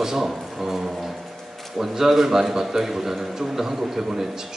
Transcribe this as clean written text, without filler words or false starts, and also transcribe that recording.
원작을 많이 봤다기보다는 조금 더 한국 대본에 집중.